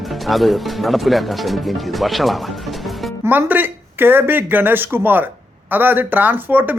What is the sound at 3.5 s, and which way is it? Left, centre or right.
Speech, right.